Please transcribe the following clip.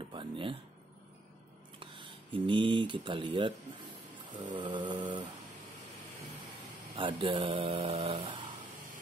Depannya. Ini kita lihat ada.